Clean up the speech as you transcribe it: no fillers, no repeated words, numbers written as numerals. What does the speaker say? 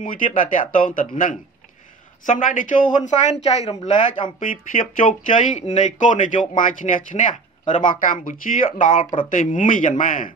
មួយទៀតដែលតាក់ទងទៅនឹងសម្ដេចតេជោហ៊ុនសែនចែករំលែកអំពីភាពជោគជ័យនៃគោលនយោបាយឈ្នះឈ្នះរបស់កម្ពុជាដល់ប្រទេសមីយ៉ាន់ម៉ា។